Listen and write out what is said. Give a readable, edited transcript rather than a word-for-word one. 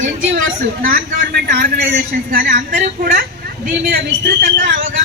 NGOs, non government organisations కానీ అందరూ కూడా దీని మీద విస్తృతంగా అవగాహన.